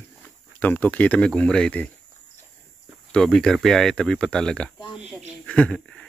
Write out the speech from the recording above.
तो हम तो खेत में घूम रहे थे, तो अभी घर पे आए तभी पता लगा। काम कर रहे थे।